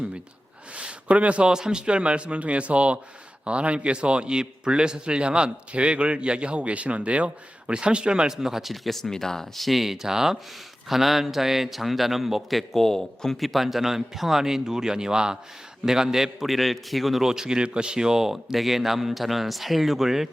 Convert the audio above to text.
그러면서 30절 말씀을 통해서 하나님께서 이 블레셋을 향한 계획을 이야기하고 계시는데요. 우리 30절 말씀도 같이 읽겠습니다. 시작. 가난한 자의 장자는 먹겠고 궁핍한 자는 평안히 누려니와 내가 내 뿌리를 기근으로 죽일 것이요 내게 남은 자는 살육을.